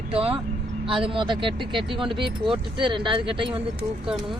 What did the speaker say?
அது மொத கெட்டு கெட்டி கொண்டு போய் போட்டுட்டு ரெண்டாவது கெட்டையும் வந்து தூக்கணும்.